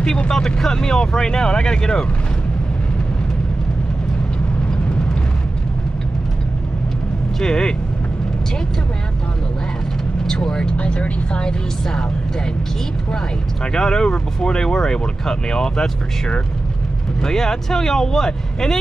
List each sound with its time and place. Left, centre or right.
0.3 s speech: centre
7.3 s speech: centre
10.2 s speech: centre
10.8 s speech: left
13.7 s speech: centre